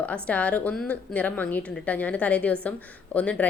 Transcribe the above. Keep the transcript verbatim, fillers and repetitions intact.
ആ സ്റ്റാർ ഒന്ന് നിറം മങ്ങിയിട്ടുണ്ട് കേട്ടോ. ഞാൻ തലേ ദിവസം ഒന്ന് ഡ്രൈ.